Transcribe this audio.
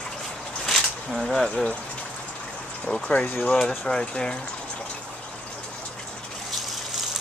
And I got the little crazy lettuce right there.